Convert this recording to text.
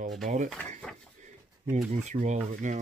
All about it. We'll go through all of it now.